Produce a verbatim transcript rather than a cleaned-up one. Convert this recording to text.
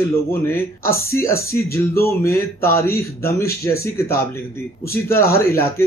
लोगों ने अस्सी अस्सी जिल्दों में तारीख दमिश्क जैसी किताब लिख दी। उसी तरह हर इलाके।